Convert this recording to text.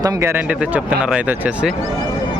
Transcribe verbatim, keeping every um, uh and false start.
మొత్తం గ్యారంటీ అయితే చెప్తున్నారు రైతు వచ్చేసి.